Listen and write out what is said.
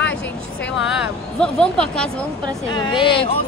Ah, gente, sei lá. Vamos pra casa, vamos pra se resolver. Ou